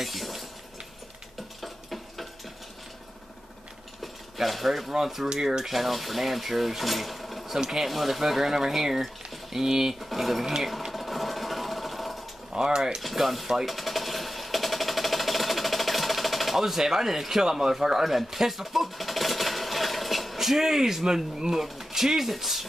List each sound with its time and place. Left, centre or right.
0.0 s a sound: centre
1.6 s a sound: centre
4.0 s a sound: centre
4.9 s speech: centre
5.7 s speech: centre
9.9 s speech: centre
10.4 s speech: centre
10.9 s engine: centre
12.5 s speech: right
13.0 s speech: centre
13.7 s a sound: centre
20.3 s speech: centre